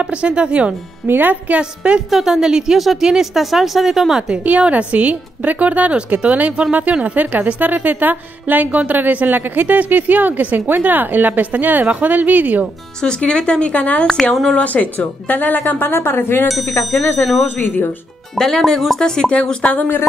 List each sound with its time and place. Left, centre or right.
0.0 s a woman's voice: right
1.0 s speech: right
1.3 s a woman's voice: right
2.0 s a woman's voice: centre
4.5 s a woman's voice: right
13.2 s speech: centre; by 15.9 s left
15.9 s speech: left
17.2 s speech: centre
17.6 s speech: left
18.3 s speech: centre
18.9 s speech: centre